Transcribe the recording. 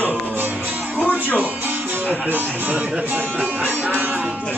Cucho.